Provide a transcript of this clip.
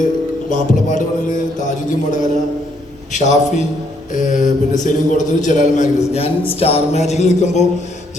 മാപ്പിളപ്പാട്ട് പറഞ്ഞാൽ താജുദ്ദീൻ വടകര, ഷാഫി, പിന്നെ സലീം കോടത്തൂർ, ജലാൽ മാഗ്നസ്. ഞാൻ സ്റ്റാർ മാജിക്കിൽ നിൽക്കുമ്പോൾ.